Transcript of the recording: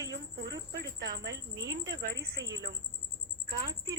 பொருட்படுத்தாமல் நீண்ட வரிசையிலும்.